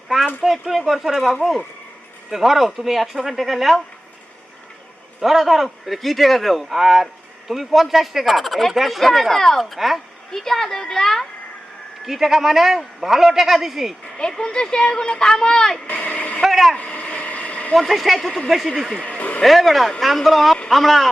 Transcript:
কাম তো একটুই করছো রে বাবু। তো ধরো তুমি 100 খান টাকা নাও, ধরো ধরো। এটা কি টাকা দেও? আর তুমি 50 টাকা, এই 150 টাকা। হ্যাঁ, কি টাকা দাও এগুলা? কি টাকা মানে? ভালো টাকা দিছি। এই 50 টাকা কোনো কাম হয়? বেটা, 50 টাকাই তো তোকে বেশি দিছি। এ বেটা, কাম গুলো আমরা।